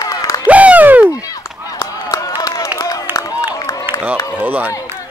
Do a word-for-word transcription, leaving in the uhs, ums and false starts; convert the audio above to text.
Woo! Oh, hold on.